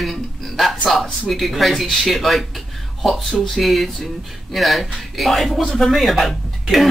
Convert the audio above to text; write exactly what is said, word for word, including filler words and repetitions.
That's us. We do crazy shit like hot sauces and, you know. Like, if it wasn't for me about getting.